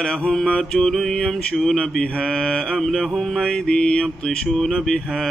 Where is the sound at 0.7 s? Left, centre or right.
Centre.